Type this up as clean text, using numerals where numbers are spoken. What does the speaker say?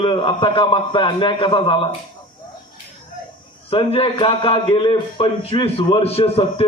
आता का मागताय? अन्याय कसा झाला? संजय काका गेले 25 वर्ष सत्ते.